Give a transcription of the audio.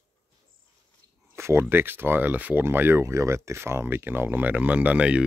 Ford Dextra eller Ford Major, jag vet inte fan vilken av dem är det. Men den är ju